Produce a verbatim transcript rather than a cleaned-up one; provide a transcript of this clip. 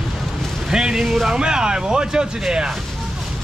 虾仁有人欲爱无？我少一个啊。